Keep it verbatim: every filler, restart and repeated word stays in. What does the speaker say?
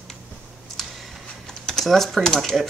So that's pretty much it.